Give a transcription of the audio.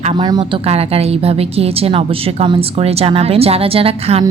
আমার মতো কারা কারা এইভাবে খেয়েছেন অবশ্যই কমেন্টস করে জানাবেন। যারা যারা খান।